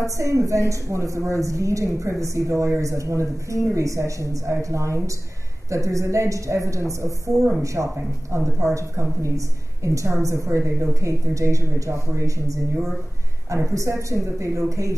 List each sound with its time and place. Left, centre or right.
0.0 s a woman's voice: right